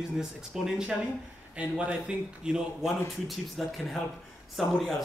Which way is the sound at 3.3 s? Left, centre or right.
Centre.